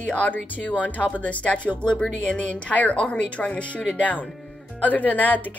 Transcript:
Audrey 2 on top of the Statue of Liberty and the entire army trying to shoot it down. Other than that, the